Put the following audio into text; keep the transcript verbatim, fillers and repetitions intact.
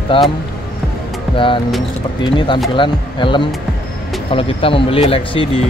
Hitam. Dan seperti ini tampilan helm kalau kita membeli Lexi di.